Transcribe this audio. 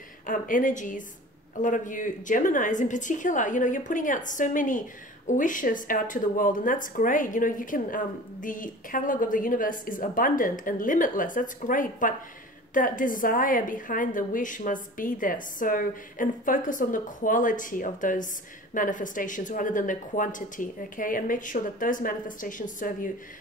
Energies, a lot of you Geminis in particular, you know, you're putting out so many wishes out to the world, and that's great. You know, you can, the catalog of the universe is abundant and limitless. That's great, but that desire behind the wish must be there. So, and focus on the quality of those manifestations rather than the quantity, okay? And make sure that those manifestations serve you.